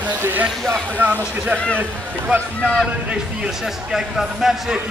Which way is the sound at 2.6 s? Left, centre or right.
Left.